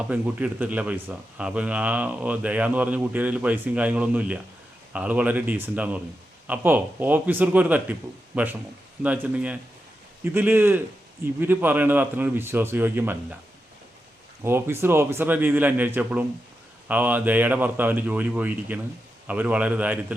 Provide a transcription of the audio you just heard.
പെൺകുട്ടി എടുത്തിട്ടില്ല പൈസ. അപ്പം ആ ദയ എന്ന് പറഞ്ഞ കുട്ടിയുടെ കയ്യിൽ പൈസയും കാര്യങ്ങളൊന്നുമില്ല, ആൾ വളരെ ഡീസന്റാന്ന് പറഞ്ഞു. അപ്പോൾ ഓഫീസർക്കൊരു തട്ടിപ്പ് വിഷമം എന്താ വെച്ചിട്ടുണ്ടെങ്കിൽ ഇതിൽ ഇവർ പറയണത് അത്ര വിശ്വാസയോഗ്യമല്ല. ഓഫീസറുടെ രീതിയിൽ അന്വേഷിച്ചപ്പോഴും ആ ദയയുടെ ഭർത്താവിന് ജോലി പോയിരിക്കണ്, അവർ വളരെ ദാരിദ്ര്യത്തിലാണ്.